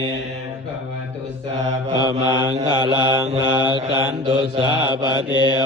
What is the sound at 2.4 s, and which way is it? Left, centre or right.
Mantra, centre.